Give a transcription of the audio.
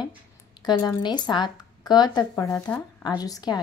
कल हमने 7 क तक पढ़ा था, आज उसके।